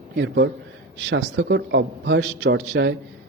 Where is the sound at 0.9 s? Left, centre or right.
Right.